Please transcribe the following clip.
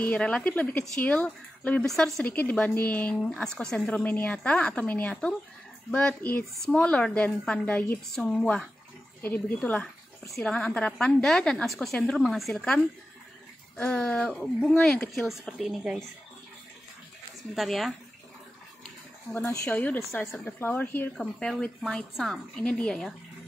Relatif lebih kecil, lebih besar sedikit dibanding Ascocentrum miniata atau miniatum, but it's smaller than Panda Yip Sum Wah. Jadi begitulah persilangan antara panda dan Ascocentrum menghasilkan bunga yang kecil seperti ini guys. Sebentar ya. I'm gonna show you the size of the flower here compare with my thumb. Ini dia ya.